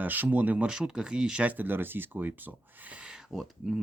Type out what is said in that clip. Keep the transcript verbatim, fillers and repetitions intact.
Шмони в маршрутках і щастя для російського ІПСО. От.